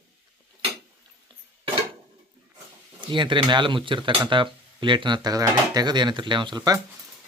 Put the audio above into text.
ಈಗ ಮ್ಯಾಲೆ ಮುಚ್ಚಿರ್ತಕ್ಕಂಥ ಪ್ಲೇಟನ್ನು ತೆಗೆದಾಡಿ. ತೆಗೆದು ಏನಂತಿರಲಿ, ಒಂದು ಸ್ವಲ್ಪ.